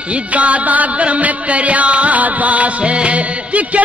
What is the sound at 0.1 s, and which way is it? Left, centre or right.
Music, right.